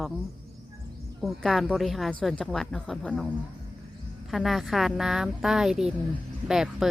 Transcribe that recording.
อง องค์การบริหารส่วนจังหวัดนครพนม ธนาคารน้ำใต้ดินแบบเปิด